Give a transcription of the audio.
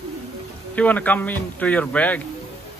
He wanna come into your bag.